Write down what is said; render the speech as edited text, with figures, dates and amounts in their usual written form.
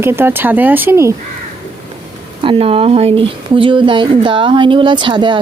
তো আর ছাদে আসেনি, আর নেওয়া হয়নি, পুজো দেওয়া হয়নি বলে ছাদে।